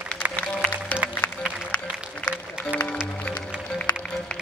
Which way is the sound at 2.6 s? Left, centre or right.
Left.